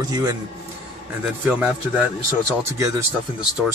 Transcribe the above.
with you and then film after that. So it's all together, stuff in the store.